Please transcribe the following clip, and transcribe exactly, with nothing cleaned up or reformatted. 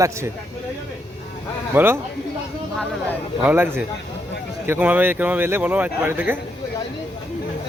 লাগছে বলো? ভালো লাগছে। কিরকমভাবে কিরকমভাবে এলে বলো বাড়ি থেকে?